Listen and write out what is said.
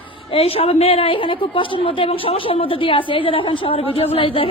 এই সব মেয়েরা এখানে খুব কষ্টের মধ্যে এবং সমস্যার মধ্যে দিয়ে আছে। এই যে দেখেন সবার ভিডিওগুলো।